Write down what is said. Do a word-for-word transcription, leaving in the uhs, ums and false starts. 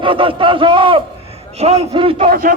উপদেষ্টা সহ সংশ্লিষ্ট।